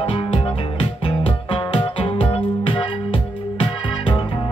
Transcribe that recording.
(no speech)